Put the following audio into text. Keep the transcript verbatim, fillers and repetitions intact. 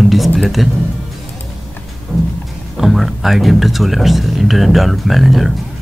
ডিসপ্লেতে আমার আইডিএমটা চলে আসছে, internet download manager.